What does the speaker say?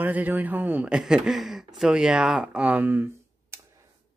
What are they doing home? So yeah.